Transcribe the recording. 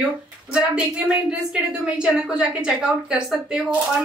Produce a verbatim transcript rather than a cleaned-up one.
अगर आप देखने में इंटरेस्टेड है तो मेरे चैनल को जाके चेकआउट कर सकते हो। और।